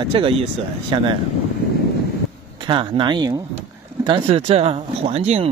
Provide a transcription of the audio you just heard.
这个意思。现在看南营，但是这环境。